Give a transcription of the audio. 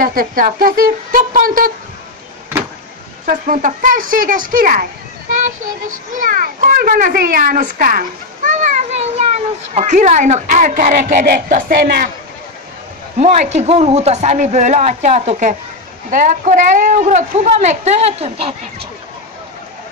Letette a kezét, toppantott, és azt mondta, felséges király! Felséges király! Hol van az én Jánoskám? Hol van az én Jánoskám? A királynak elkerekedett a szeme. Majd kigurult a szeméből, látjátok-e? De akkor előugrott Huba meg Töhötöm, gyertek csak!